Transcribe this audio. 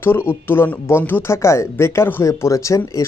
উত্তোলন বন্ধ থাকায় বেকার হয়ে পড়েছেন এ।